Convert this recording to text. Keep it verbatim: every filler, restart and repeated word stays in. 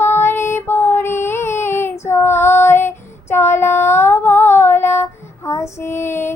পরিচয়, চলা বলা হাসি।